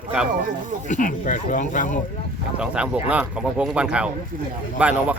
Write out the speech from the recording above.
ครับ 8236 236เนาะของพ่อพงบ้านข่าว บ้านหนองบัว